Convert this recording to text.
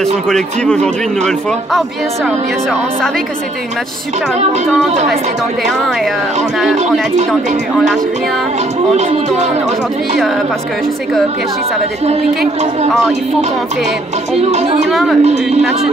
Collective aujourd'hui une nouvelle fois? Oh, bien sûr, bien sûr. On savait que c'était une match super important de rester dans le D1 et on a dit dans le début, on lâche rien, on tout donne aujourd'hui parce que je sais que PSG ça va être compliqué. Alors, il faut qu'on fait au minimum une match.